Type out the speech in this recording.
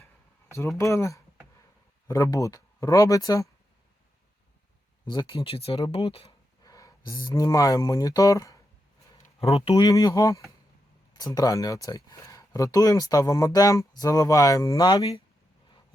Зробили. Reboot робиться. Закінчиться reboot. Знімаємо монітор. Рутуємо його. Центральний оцей. Рутуємо, ставимо модем, заливаємо Navi.